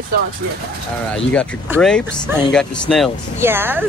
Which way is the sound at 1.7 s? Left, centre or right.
Centre.